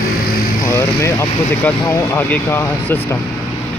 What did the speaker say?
और मैं आपको दिखाता हूँ आगे का सिस्टम।